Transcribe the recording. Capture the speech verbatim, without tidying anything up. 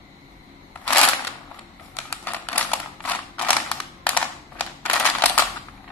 (no speech)